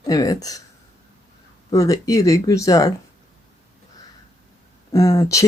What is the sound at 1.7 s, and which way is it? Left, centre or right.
Speech, centre.